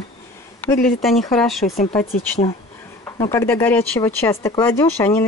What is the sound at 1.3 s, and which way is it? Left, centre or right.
Speech, centre.